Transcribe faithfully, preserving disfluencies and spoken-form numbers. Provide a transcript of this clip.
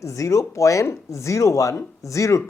Zero point zero one zero.